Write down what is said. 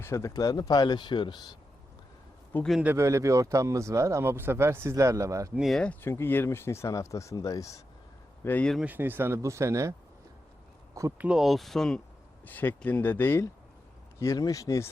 Yaşadıklarını paylaşıyoruz. Bugün de böyle bir ortamımız var ama bu sefer sizlerle var. Niye? Çünkü 23 Nisan haftasındayız. Ve 23 Nisan'ı bu sene kutlu olsun şeklinde değil, 23 Nisan.